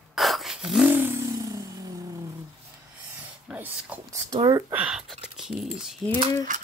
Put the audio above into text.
Nice cold start. Put the keys here.